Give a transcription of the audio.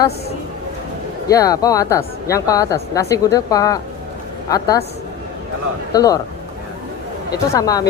Ya, paha atas. Yang paha atas. Nasi gudeg paha atas. Telur. Telur. Itu sama.